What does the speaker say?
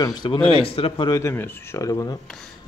İşte bunlara ekstra para ödemiyorsun. Şöyle bunu.